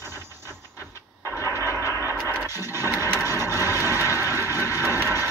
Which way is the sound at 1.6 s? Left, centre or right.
Left.